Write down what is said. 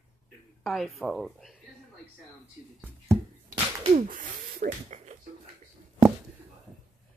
iPhone. Ooh, frick.